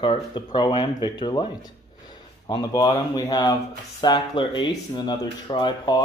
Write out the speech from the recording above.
Cart, the Pro-Am Victor Lite. On the bottom we have a Sachtler Ace and another tripod.